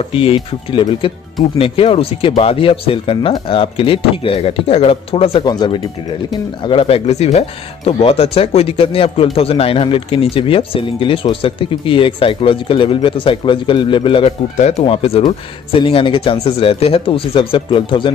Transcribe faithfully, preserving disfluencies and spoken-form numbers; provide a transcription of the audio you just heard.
Eight fifty level के टूटने के और उसी के बाद ही आप सेल करना आपके लिए ठीक रहेगा, ठीक है। अगर आप थोड़ा सा कंजर्वेटिव ट्रेडर है, लेकिन अगर आप एग्रेसिव है तो बहुत अच्छा है, कोई दिक्कत नहीं। आप twelve thousand nine hundred के नीचे भी आप सेलिंग के लिए सोच सकते हैं, क्योंकि ये एक साइकोलॉजिकल लेवल भी है, तो साइकोलॉजिकल लेवल अगर टूटता है तो वहाँ पे जरूर सेलिंग आने के चांसेस रहते हैं। तो उस हिसाब से आप ट्वेल्व थाउजेंड।